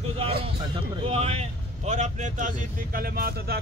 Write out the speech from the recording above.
गुजार हूँ, वो आए और अपने ताज़ियती कलिमात अदा।